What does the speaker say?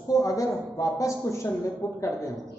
को अगर वापस क्वेश्चन में पुट कर दें।